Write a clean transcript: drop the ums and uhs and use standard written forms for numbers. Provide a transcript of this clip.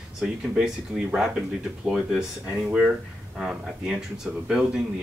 So you can basically rapidly deploy this anywhere, at the entrance of a building, the